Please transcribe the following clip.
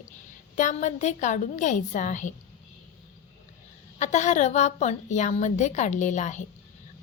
त्यामध्ये काढून घ्यायचा आहे. आता हा रवा आपण यामध्ये काढलेला आहे.